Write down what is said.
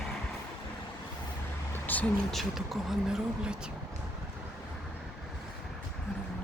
Тут ще нічого такого не роблять.